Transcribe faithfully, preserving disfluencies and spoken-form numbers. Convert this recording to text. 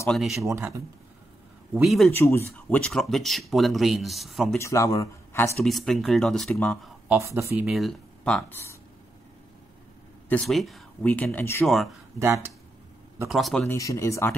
Pollination won't happen. We will choose which, which pollen grains from which flower has to be sprinkled on the stigma of the female parts. This way, we can ensure that the cross-pollination is artificial.